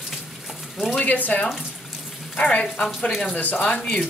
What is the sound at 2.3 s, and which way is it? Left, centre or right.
Speech, left.